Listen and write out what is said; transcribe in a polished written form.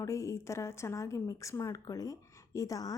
ನೋಡಿ, ಈ ಥರ ಚೆನ್ನಾಗಿ ಮಿಕ್ಸ್ ಮಾಡ್ಕೊಳ್ಳಿ.